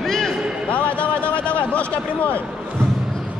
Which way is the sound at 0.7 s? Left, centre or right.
Left.